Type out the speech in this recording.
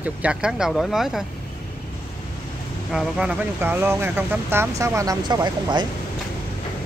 Trục chặt tháng đầu đổi mới thôi. Rồi bà con nào có nhu cầu alo nha, 088 635 6707.